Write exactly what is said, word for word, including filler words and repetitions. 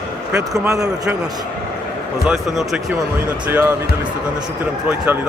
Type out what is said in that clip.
Pet komada večeras. Pa zaista neočekivano, inače ja videli ste da ne šutiram trojke, ali